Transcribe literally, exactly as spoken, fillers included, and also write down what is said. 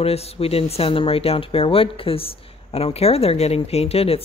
Notice we didn't sand them right down to bare wood because I don't care, they're getting painted. It's